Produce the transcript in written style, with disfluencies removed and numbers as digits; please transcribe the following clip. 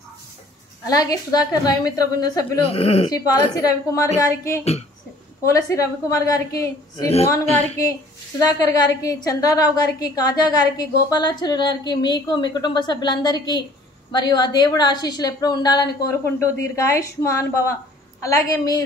అలాగే సుధాకర్ రవిమిత్ర బృంద సభ్యులు శ్రీ పాలసి రవికుమార్ గారికి, పోలసి రవికుమార్ గారికి, శ్రీ మోహన్ గారికి, సుధాకర్ గారికి, చంద్రారావు గారికి, కాజా గారికి, గోపాలాచార్య గారికి, మీకు మీ కుటుంబ సభ్యులందరికీ మరియు ఆ దేవుడు ఆశీస్సులు ఎప్పుడూ ఉండాలని కోరుకుంటూ దీర్ఘాయుష్మాన్ భవ. అలాగే మీ